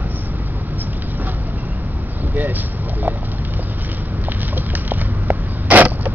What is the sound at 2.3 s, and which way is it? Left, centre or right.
Vehicle, right.